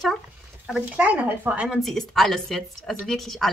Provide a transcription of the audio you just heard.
Aber die Kleine halt vor allem und sie isst alles jetzt. Also wirklich alles.